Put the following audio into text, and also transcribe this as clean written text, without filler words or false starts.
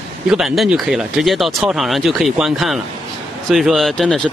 一个板凳就可以了，直接到操场上就可以观看了。所以说，真的是。